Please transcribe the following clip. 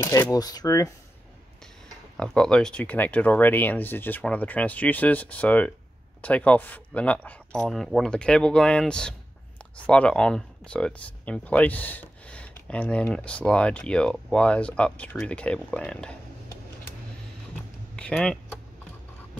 Cables through. I've got those two connected already, and this is just one of the transducers. So take off the nut on one of the cable glands, slide it on so it's in place, and then slide your wires up through the cable gland. Okay.